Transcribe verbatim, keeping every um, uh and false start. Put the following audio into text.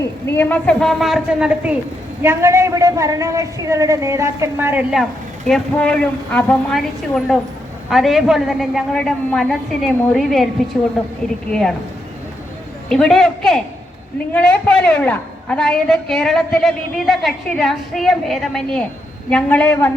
നിയമസഭാ മാർച്ച് നടത്തി ഞങ്ങളെ ഇവിടെ ഭരണകക്ഷികളുടെ നേതാക്കന്മാരെല്ലാം എപ്പോഴും അപമാനിച്ചുകൊണ്ടും അതേപോലെ തന്നെ ഞങ്ങളുടെ മനസ്സിനെ മുറിവേൽപ്പിച്ചുകൊണ്ടും ഇരിക്കുകയാണ്. ഇവിടെയൊക്കെ നിങ്ങളെ പോലെയുള്ള, അതായത് കേരളത്തിലെ വിവിധ കക്ഷി രാഷ്ട്രീയ ഭേദമന്യേ ഞങ്ങളെ വന്ന്.